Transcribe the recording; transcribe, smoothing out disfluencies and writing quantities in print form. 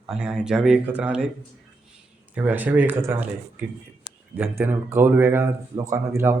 आणि ज्यावेळी एकत्र आले त्यावेळी अशावेळी एकत्र आले की जनतेनं कौल वेगळा लोकांना दिला.